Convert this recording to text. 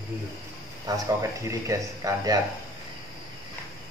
Tas kok Kediri, guys, kandat.